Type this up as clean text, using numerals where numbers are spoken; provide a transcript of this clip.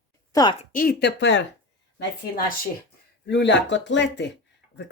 Так, і тепер на ці наші люля-котлети.